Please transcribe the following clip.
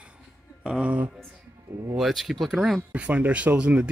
Let's keep looking around. We find ourselves in the